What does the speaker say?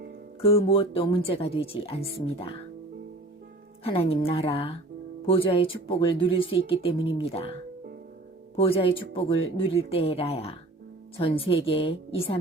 그 무엇도 문제가 되지 않습니다. 하나님 나라, 보좌의 축복을 누릴 수 있기 때문입니다. 보좌의 축복을 누릴 때라야 전 세계 2,